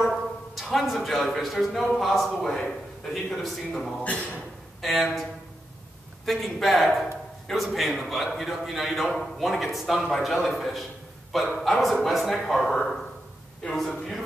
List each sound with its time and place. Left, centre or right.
0.6 s a man's voice: centre
4.0 s speech: left
4.8 s a man's voice: centre
6.2 s a man's voice: centre